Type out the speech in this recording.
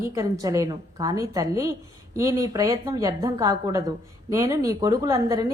అంగీకరించలేను. కానీ తల్లి, ఈ నీ ప్రయత్నం వ్యర్థం కాకూడదు. నేను నీ కొడుకులందరినీ